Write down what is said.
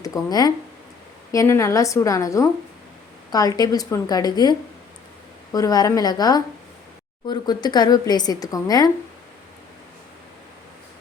சேர்த்துக்கோங்க. எண்ணெய் நல்லா சூடானதும் 1/4 டேபிள் ஸ்பூன் கடுகு, ஒரு வரமிளகாய், ஒரு கொத்து கருவேப்பிலையை சேர்த்துக்கோங்க.